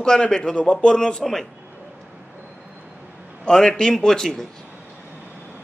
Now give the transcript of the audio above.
દુકાને બેઠો હતો, બપોરનો સમય, અને ટીમ પહોંચી ગઈ.